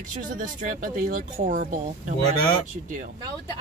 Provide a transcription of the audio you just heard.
Pictures of the strip, but they look horrible no matter what you do.